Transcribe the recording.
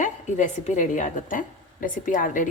ಈ recipe ready ಆಗುತ್ತೆ. Recipe ready.